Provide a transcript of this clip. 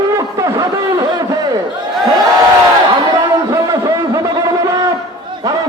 মুক্ত স্বাধীন হয়েছে। আমরা ইনশাল্লাহ সহিংসতা করবো না, কারণ।